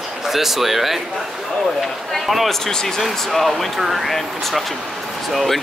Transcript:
It's this way, right? Oh yeah. Toronto has two seasons, winter and construction. So.